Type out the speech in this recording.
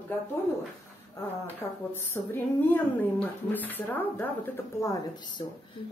Подготовила, как вот современные мастера, да, вот это плавят все.